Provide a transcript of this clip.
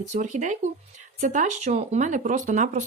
Цю орхідейку. Це та, що у мене просто-напросто.